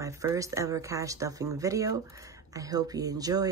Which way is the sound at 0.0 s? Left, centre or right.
Centre.